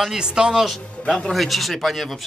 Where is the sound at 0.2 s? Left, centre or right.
Right.